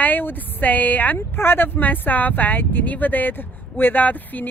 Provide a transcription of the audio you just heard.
I would say I'm proud of myself. I delivered it without finishing.